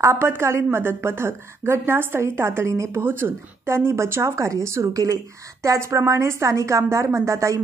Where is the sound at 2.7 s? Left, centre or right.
Right.